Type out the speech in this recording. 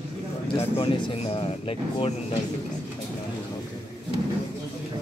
That one is in like code and all. I can't.